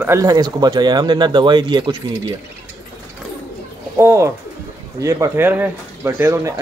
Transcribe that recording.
अल्लाह ने इसको बचाया, हमने ना दवाई दी है, कुछ भी नहीं दिया। और ये बटेर है, बटेरों ने।